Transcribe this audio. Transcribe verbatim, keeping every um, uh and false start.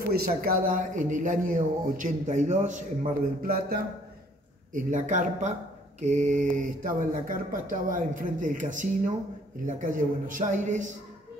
Fue sacada en el año ochenta y dos en Mar del Plata, en la carpa, que estaba en la carpa, estaba enfrente del casino, en la calle Buenos Aires.